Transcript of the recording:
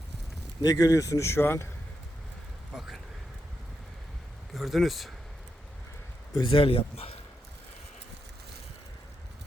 Ne görüyorsunuz şu an? Bakın. Gördünüz. Özel yapma.